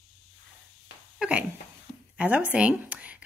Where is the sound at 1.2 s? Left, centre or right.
Centre.